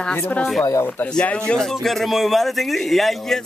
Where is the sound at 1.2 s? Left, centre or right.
Left.